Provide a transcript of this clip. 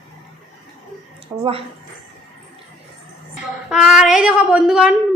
বাহ। আর এই দেখো বন্ধুগণ।